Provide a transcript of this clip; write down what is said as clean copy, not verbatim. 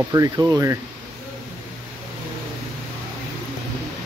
Pretty cool here.